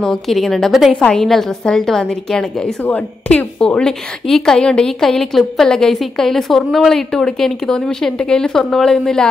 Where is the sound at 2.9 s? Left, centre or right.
Left.